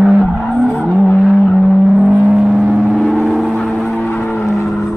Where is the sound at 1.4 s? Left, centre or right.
Left.